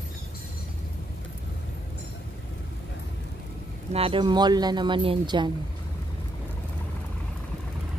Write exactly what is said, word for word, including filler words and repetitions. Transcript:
Another mall na naman yan dyan.